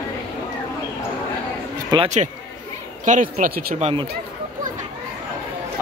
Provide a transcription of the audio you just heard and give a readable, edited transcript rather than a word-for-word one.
Îți place? Care îți place cel mai mult?